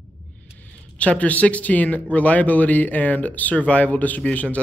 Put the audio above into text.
Chapter 16, Reliability and Survival Distributions.